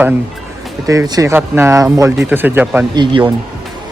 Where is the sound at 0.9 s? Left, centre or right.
Centre.